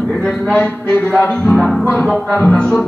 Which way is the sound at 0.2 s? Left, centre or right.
Centre.